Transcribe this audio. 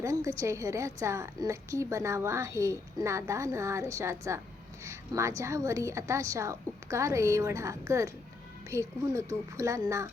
रंग चेहऱ्याचा, नक्की बनाव आहे नादान आरशाचा. माझ्यावरी आताशा उपकार एवढा कर, फेकून तू फुलांना.